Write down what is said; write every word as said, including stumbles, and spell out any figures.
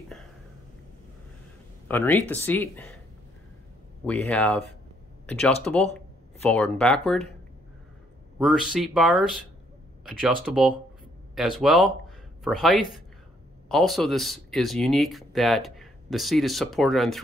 Underneath the seat, we have adjustable forward and backward, rear seat bars, adjustable as well for height. Also, this is unique that the seat is supported on three.